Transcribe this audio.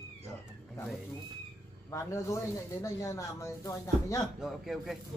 Rồi, cảm ơn chú. Và nữa rồi anh lại đến đây nha, làm cho anh làm đi nhá. Rồi, ok ok.